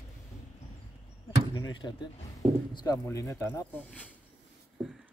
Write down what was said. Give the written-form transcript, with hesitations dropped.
Așa, când nu ești atent, scap mulineta în apă.